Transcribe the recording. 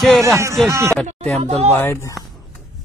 6 run के लिए करते हैं अब्दुल वाहिद।